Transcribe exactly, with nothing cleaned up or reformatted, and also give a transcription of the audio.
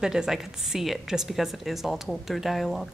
It is I could see it just because it is all told through dialogue.